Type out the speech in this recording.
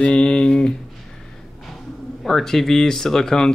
RTV silicone